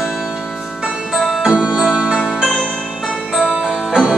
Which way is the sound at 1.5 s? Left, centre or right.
Right.